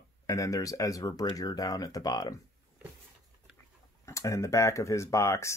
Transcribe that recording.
And then there's Ezra Bridger down at the bottom. And in the back of his box,